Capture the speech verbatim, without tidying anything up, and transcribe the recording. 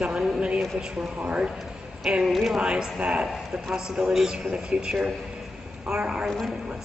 Done, many of which were hard, and realize that the possibilities for the future are, are limitless.